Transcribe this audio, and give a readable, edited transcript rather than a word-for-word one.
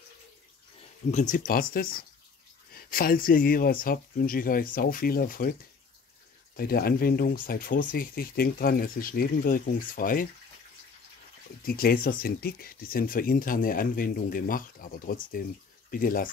Im Prinzip war's das. Falls ihr je was habt, wünsche ich euch sau viel Erfolg bei der Anwendung. Seid vorsichtig, denkt dran, es ist nebenwirkungsfrei. Die Gläser sind dick, die sind für interne Anwendung gemacht, aber trotzdem, bitte lasst